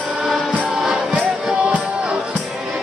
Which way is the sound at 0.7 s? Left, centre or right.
Centre.